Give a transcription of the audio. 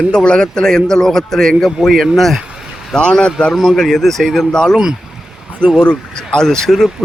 எந்த உலகத்தில் எந்த லோகத்தில் எங்கே போய் என்ன தான தர்மங்கள் எது செய்திருந்தாலும் அது சிறு.